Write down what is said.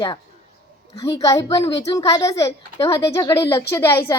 ही काही पण वेचून खात असेल तेव्हा त्याच्याकडे लक्ष द्यायचा.